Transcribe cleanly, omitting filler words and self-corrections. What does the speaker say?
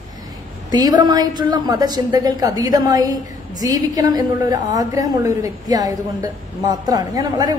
തീവ്രമായിട്ടുള്ള മതചിന്തകൾക്ക് അതീതമായി ജീവിക്കണം എന്നുള്ള ഒരു ആഗ്രഹമുള്ള ഒരു വ്യക്തിയായതുകൊണ്ട് മാത്രമാണ്. ഞാൻ വളരെ